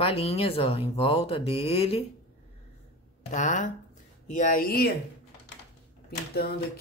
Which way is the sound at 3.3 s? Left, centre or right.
Left.